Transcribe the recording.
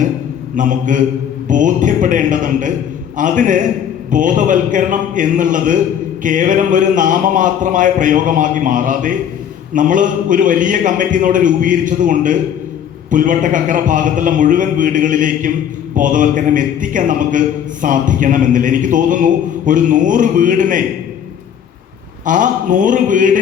നമുക്ക് ബോധ്യപ്പെടേണ്ടതുണ്ട്. അതിന് ബോധവൽക്കരണം എന്നുള്ളത് കേവലം ഒരു നാമമാത്രമായ പ്രയോഗമാക്കി മാറാതെ, നമ്മൾ ഒരു വലിയ കമ്മിറ്റിനോട് രൂപീകരിച്ചത് കൊണ്ട് പുൽവെട്ട കക്കറ ഭാഗത്തുള്ള മുഴുവൻ വീടുകളിലേക്കും ബോധവൽക്കരണം എത്തിക്കാൻ നമുക്ക് സാധിക്കണമെന്നില്ല. എനിക്ക് തോന്നുന്നു ഒരു 100 വീടിനെ, ആ 100 വീടിനെ.